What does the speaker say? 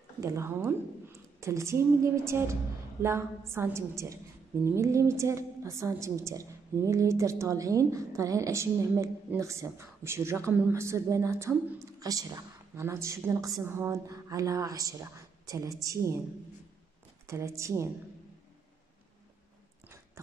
يلا هون 30 مليمتر لسنتيمتر، من مليمتر لسنتيمتر، من مليمتر طالعين طالعين، ايش بنعمل؟ نقسم. وشو الرقم المحصور بيناتهم؟ 10. معناته شو بدنا نقسم هون؟ على 10. 30 30.